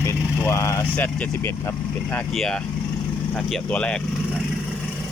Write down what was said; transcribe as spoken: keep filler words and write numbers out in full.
เป็นตัว แซด เจ็ดสิบเอ็ด ครับ เป็น ห้า เกียร์ ห้า เกียร์ตัวแรกนะ